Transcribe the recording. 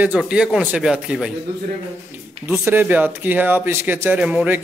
ये झोटी है कौन से ब्यात की भाई? दूसरे ब्यात की है। आप इसके चेहरे मोरे।